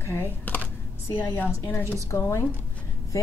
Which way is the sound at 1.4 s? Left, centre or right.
Left.